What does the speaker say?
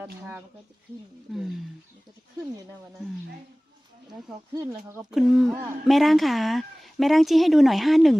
ราคามันก็จะขึ้น อืม มันก็จะขึ้นอยู่นะวันนั้น อืม แล้วเขาขึ้นแล้วเขาก็ คุณแม่ร่างคะแม่ร่างชี้ให้ดูหน่อย51